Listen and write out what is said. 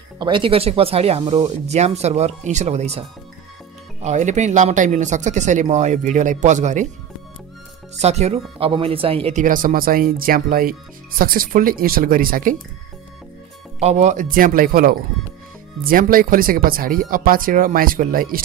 अब यति गरिसके पछाडि हाम्रो ज्याम्प सर्भर इन्स्टल हुँदैछ। यसले पनि लामो टाइम लिन सक्छ, त्यसैले म यो भिडियोलाई पज गरेँ। साथीहरू, अब मैले चाहिँ यति बेलासम्म चाहिँ ज्याम्पलाई सक्सेसफुल्ली इन्स्टल गरिसकेँ। अब ज्याम्पलाई खोलौँ। ज्याम्पलाई खोलिसके पछाडि अपाचे र माइस्क्वेललाई।